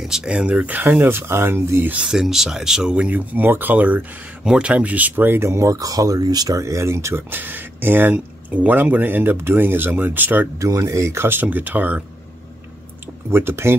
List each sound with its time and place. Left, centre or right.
0.0 s speech: centre; by 2.0 s right
2.0 s speech: centre; by 6.6 s right
6.6 s speech: right
7.2 s speech: right
10.6 s speech: right
13.3 s speech: right